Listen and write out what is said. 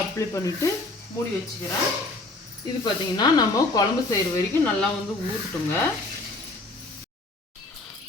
Apply பண்ணிவிட்டு மூடி வச்சுக்கிறேன். இது பார்த்திங்கன்னா நம்ம குழம்பு செய்கிற வரைக்கும் நல்லா வந்து ஊறட்டுங்க.